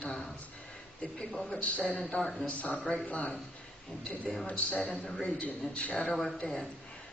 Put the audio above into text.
Gentiles. The people which sat in darkness saw great light, and to them which sat in the region and shadow of death,